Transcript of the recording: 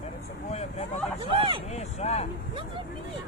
Перед собою треба держати. Міша!